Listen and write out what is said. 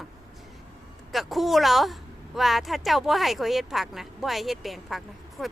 ก็ขู่ลาวว่าถ้าเจ้าบ่ให้ข้อยเฮ็ดผักนะ บ่ให้เฮ็ดแปลงผักนะ ข้อย